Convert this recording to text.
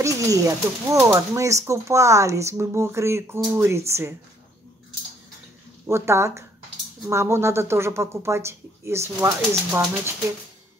Привет! Вот, мы искупались, мы мокрые курицы. Вот так. Маму надо тоже покупать из баночки.